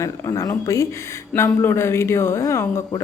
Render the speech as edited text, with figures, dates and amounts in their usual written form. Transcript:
வேணாலும் போய் நம்மளோட வீடியோவை அவங்க கூட.